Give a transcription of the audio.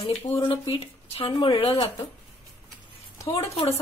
आणि पूर्ण पीठ छान मळलं जातं. थोडं थोडंसं.